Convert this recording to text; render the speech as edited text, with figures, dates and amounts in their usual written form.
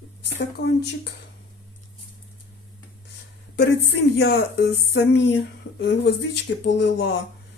В стаканчик. Перед цим я самі гвоздички полила.